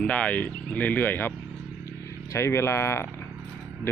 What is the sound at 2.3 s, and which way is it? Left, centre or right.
Speech, left.